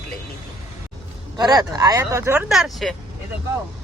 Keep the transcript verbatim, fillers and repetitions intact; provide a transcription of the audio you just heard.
લઈ લીધી. ભરત, આયા તો જોરદાર છે. એ તો કહું.